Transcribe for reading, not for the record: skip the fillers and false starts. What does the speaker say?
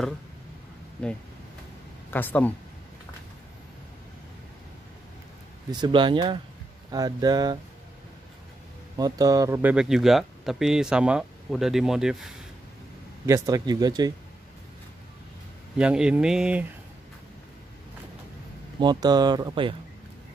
Nih, custom. Di sebelahnya ada motor bebek juga, tapi sama udah dimodif gas track juga cuy. Yang ini motor apa ya?